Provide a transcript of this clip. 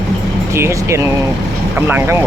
THN กำลังทั้งหมด